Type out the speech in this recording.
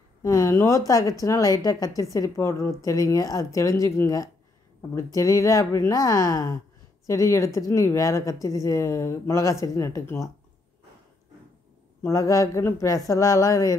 நோய் தாக்குச்சுன்னா லைட்டாக கத்திரி செடி பவுட்ரு தெளிங்க, அது தெளிஞ்சுக்குங்க. அப்படி தெளியல அப்படின்னா செடி எடுத்துகிட்டு நீங்கள் வேறு கத்திரி மிளகா செடி நட்டுக்கலாம். மிளகாக்குன்னு ஸ்பெஷலாலாம்.